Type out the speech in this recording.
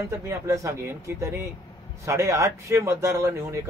नंतर मी आपल्याला सांगेन की त्यांनी 850 मतदाराला नेऊन एका.